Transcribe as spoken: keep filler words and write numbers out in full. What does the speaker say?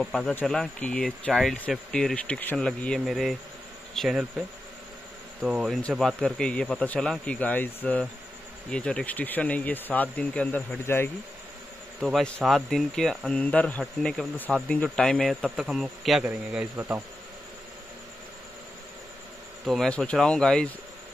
पता चला कि ये child safety restriction लगी है मेरे चैनल पे। तो इनसे बात करके ये पता चला कि गाइस ये जो रिस्ट्रिक्शन है ये सात दिन के अंदर हट जाएगी। तो भाई सात दिन के अंदर हटने के मतलब सात दिन जो टाइम है तब तक हम लोग क्या करेंगे गाइस बताओ। तो मैं सोच रहा हूँ गाइस।